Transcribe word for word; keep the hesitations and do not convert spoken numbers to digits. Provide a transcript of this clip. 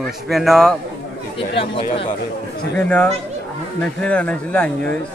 C P M no C P M no naisle naisle.